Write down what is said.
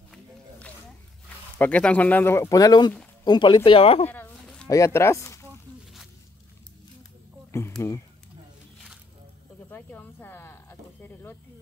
¿Para qué están juntando? Ponerle un palito allá abajo. Ahí atrás. Lo que pasa es que vamos a cocer elote.